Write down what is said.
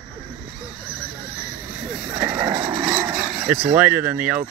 It's lighter than the elk.